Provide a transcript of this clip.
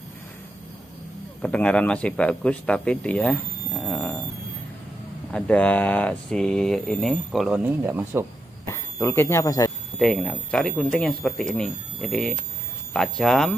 Kedengaran masih bagus, tapi dia ada si ini koloni nggak masuk. Toolkitnya apa saja? Gunting. Nah, cari gunting yang seperti ini. Jadi tajam.